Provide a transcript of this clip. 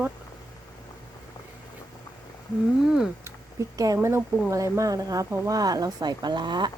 ส พริกแกงไม่ต้องปรุงอะไรมากนะคะ เพราะว่าเราใส่ปลาร้า